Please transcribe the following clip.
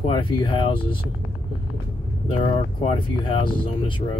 Quite a few houses. There are quite a few houses on this road.